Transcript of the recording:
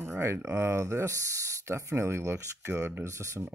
All right, this definitely looks good. Is this an